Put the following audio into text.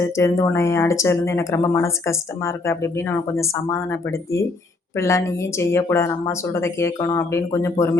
இருந்து உன்னை அடித்ததுலேருந்து எனக்கு ரொம்ப மனசு கஷ்டமாக இருக்குது அப்படி இப்படின்னு அவனை கொஞ்சம் சமாதானப்படுத்தி, இப்படிலாம் நீயும் செய்யக்கூடாது, அம்மா சொல்கிறத கேட்கணும் அப்படின்னு கொஞ்சம் பொறுமையாக.